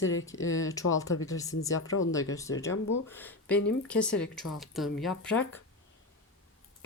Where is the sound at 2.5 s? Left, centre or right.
Left.